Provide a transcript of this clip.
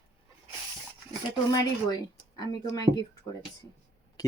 এটা তোমারই বই, আমি তোমায় গিফট করেছি। কি?